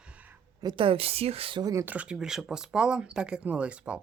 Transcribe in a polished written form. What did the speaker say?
Вітаю всіх! Сьогодні трошки більше поспала, так як малий спав.